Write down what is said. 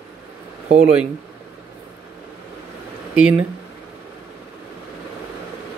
Following in.